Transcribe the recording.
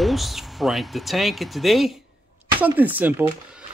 Host Frank the Tank, and today, something simple.